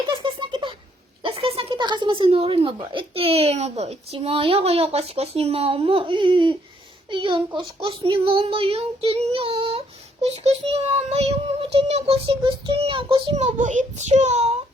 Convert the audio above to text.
Kaskas na kita. Kaskas na kita kasi masunurin. Mabait eh. Mabait si Maya. Kaya kaskas ni Mama eh. Ayan, kaskas ni Mama yung tiyan niya. Kaskas ni Mama yung mga tiyan niya kasi gusto niya. Kasi mabait siya.